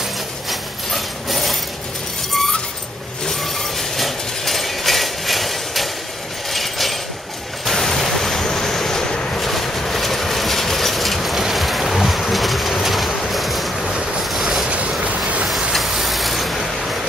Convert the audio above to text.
(no speech)